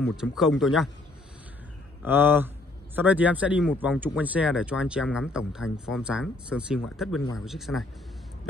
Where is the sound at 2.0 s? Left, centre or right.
Centre.